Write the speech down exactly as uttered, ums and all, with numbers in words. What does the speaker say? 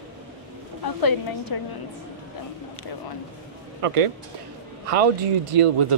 I've played many tournaments. I don't know one. Okay. How do you deal with the